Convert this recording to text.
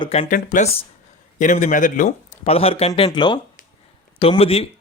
Content plus 8 మెథడ్లు. 16 కంటెంట్లో 9.